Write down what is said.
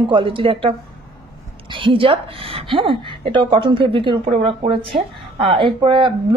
কোয়ালিটির একটা হিজাব। হ্যাঁ, এটাও কটন ফেব্রিকের উপরে ওরা করেছে। এরপরে ব্লু।